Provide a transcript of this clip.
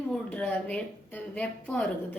விடுற வெப்பம் இருக்குது.